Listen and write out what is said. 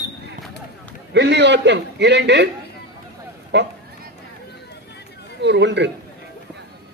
Villivakkam 2, 1.